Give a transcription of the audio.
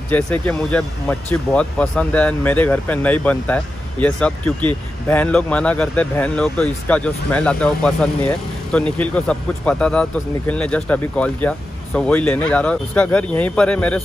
जैसे कि मुझे मच्छी बहुत पसंद है एंड मेरे घर पे नहीं बनता है ये सब, क्योंकि बहन लोग मना करते हैं, बहन लोग को इसका जो स्मेल आता है वो पसंद नहीं है। तो निखिल को सब कुछ पता था, तो निखिल ने जस्ट अभी कॉल किया, तो वही लेने जा रहा हूँ। उसका घर यहीं पर है, मेरे।